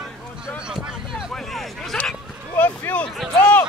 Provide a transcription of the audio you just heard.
Go!